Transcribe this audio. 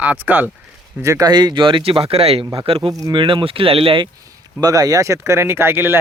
आजकाल जे काही ज्वारीची भाकर आहे, भाकर खूप मिळणं मुश्किल झालेलं आहे. बघा, या शेतकऱ्यांनी काय केलेलं आहे.